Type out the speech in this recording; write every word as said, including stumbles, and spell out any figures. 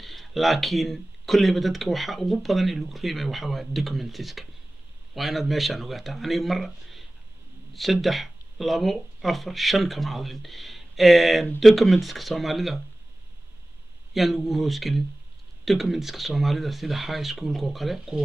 Laakiin kolleyba dadka waxa ugu badan ee lagu reebaya waxaa waaye documentiska. Waa inaad meeshaan ogaataa. Aniga mar saddex, labo, afar, shan kama hadlin. Documentska Soomaalida yaan lagu hoosgelin. Documentska Soomaalida sida high schoolka oo kale kuwa.